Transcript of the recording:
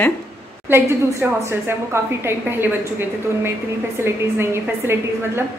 Like जो दूसरे hostels हैं वो काफ़ी टाइम पहले बन चुके थे, तो उनमें इतनी फैसिलिटीज़ नहीं है। फैसिलिटीज़ मतलब।